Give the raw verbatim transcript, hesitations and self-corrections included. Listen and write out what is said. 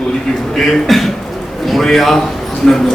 ஒதுக்கி விட்டு முறையாக அந்தந்த.